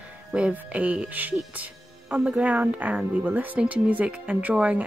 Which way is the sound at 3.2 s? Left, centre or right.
Right.